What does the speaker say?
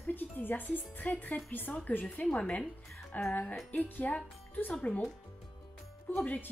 Petit exercice très très puissant que je fais moi-même et qui a tout simplement pour objectif.